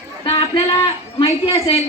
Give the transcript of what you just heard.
तर आपल्याला माहिती असेल.